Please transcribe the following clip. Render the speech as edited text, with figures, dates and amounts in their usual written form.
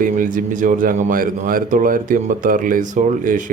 ടീമിൽ ജിമ്മി ജോർജ് അംഗമായിരുന്നു. 1986-ലെ സോൾ.